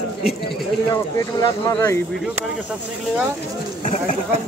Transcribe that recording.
पेट में लात मार रहा है, वीडियो करके सब सीख लेगा। दुकान।